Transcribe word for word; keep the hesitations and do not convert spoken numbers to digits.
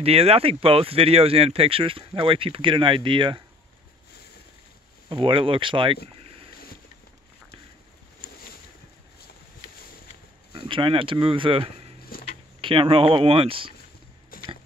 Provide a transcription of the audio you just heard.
Idea. I think both videos and pictures. That way people get an idea of what it looks like. Try not to move the camera all at once.